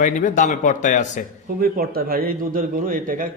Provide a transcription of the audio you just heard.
ভাই নিবে, দামে পড়তায় আছে। খুবই পড়তায় ভাই, এই দুধের গরু এই টাকা।